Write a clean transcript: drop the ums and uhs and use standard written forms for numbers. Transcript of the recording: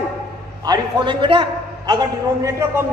Are you following बेटा? अगर denominator को हम